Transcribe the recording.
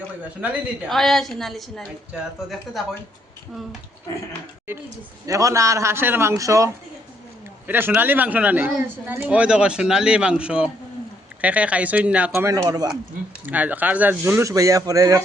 সোনালি নি এটা? অয়, অয়, সোনালি, সোনালি। আচ্ছা, তো দেখতে থাকইন। এখন আর হাঁসের মাংস, এটা সোনালি মাংস না নি? ওই দেখো সোনালি মাংস। কে কে খাইছইন না, কমেন্ট করবা। আর কার যার জুলুস ভাইয়া পরে।